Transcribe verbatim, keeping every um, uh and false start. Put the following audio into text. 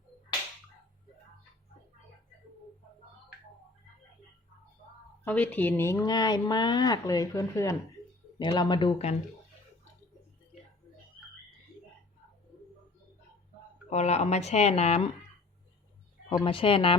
เพราะวิธีนี้ง่ายมากเลยเพื่อนๆ เดี๋ยวเรามาดูกัน พอเราเอามาแช่น้ำ พอมาแช่น้ำ